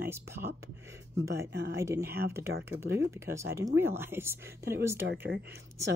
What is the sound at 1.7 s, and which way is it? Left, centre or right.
Speech, centre.